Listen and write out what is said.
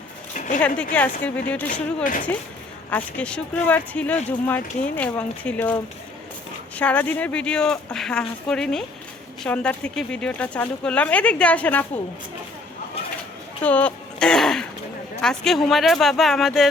এখান থেকে আজকের ভিডিওটা শুরু করছি। আজকে শুক্রবার ছিল, জুম্মার দিন, এবং ছিল সারাদিনের ভিডিও করিনি, সন্ধ্যার থেকে ভিডিওটা চালু করলাম। এদিক দিয়ে আসেন আপু। তো আজকে হুমায়রার বাবা আমাদের